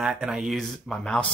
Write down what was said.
And I use my mouse.